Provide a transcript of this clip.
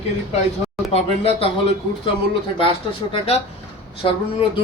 Price পাবেন না, তাহলে খুচরা মূল্য থাকবে 800 টাকা। সর্বনিম্ন।